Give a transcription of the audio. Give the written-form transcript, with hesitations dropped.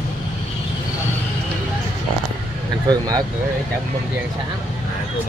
Anh Phương mở cửa để chợ bum đi ăn sáng. Anh Phương.